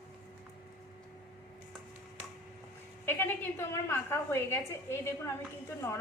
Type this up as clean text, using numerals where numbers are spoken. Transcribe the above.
এখানে কিন্তু আমার মাখা হয়ে গেছে। এই দেখুন, আমি কিন্তু নরম।